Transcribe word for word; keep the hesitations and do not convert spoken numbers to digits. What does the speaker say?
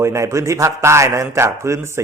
ยในพื้นที่ภาคใต้นะจากพื้นสี